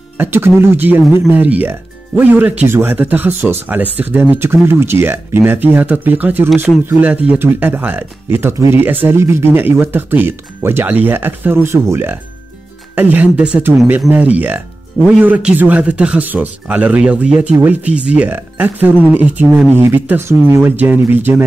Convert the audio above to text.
التكنولوجيا المعمارية، ويركز هذا التخصص على استخدام التكنولوجيا بما فيها تطبيقات الرسوم ثلاثية الأبعاد لتطوير أساليب البناء والتخطيط وجعلها أكثر سهولة. الهندسة المعمارية، ويركز هذا التخصص على الرياضيات والفيزياء أكثر من اهتمامه بالتصميم والجانب الجمالي.